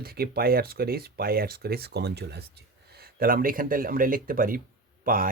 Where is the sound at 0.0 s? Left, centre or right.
Right.